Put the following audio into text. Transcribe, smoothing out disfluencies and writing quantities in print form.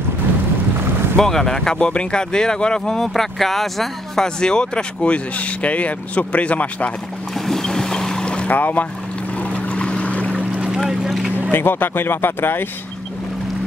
Bom, galera, acabou a brincadeira, agora vamos pra casa fazer outras coisas, que aí é surpresa mais tarde. Calma. Tem que voltar com ele mais pra trás.